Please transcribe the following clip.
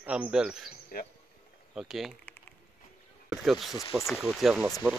Am Delf. Ja. Окей. След като се спасиха от явна смърт,